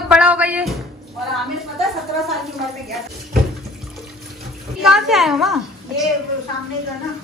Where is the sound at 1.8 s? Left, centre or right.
Centre.